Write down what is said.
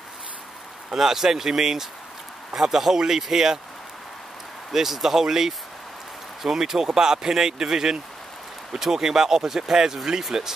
And that essentially means I have the whole leaf here. This is the whole leaf. So when we talk about a pinnate division, we're talking about opposite pairs of leaflets.